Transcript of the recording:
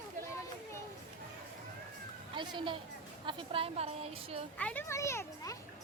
ഐഷുവിന്റെ അഭിപ്രായം പറയാ ഐഷു. അടിപൊളിയായിരുന്നേ.